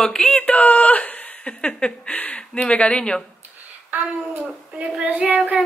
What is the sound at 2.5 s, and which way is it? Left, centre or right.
Speech, left.